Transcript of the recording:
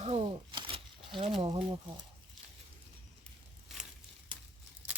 เฮา หาหมองเพิ่นบ่พ้อ